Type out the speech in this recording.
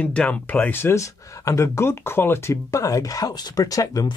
In damp places, and a good quality bag helps to protect them.